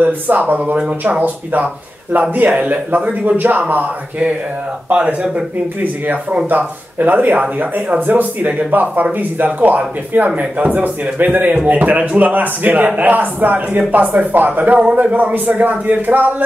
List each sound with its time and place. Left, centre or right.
0.0 s speech: right
4.8 s speech: right
6.5 s speech: right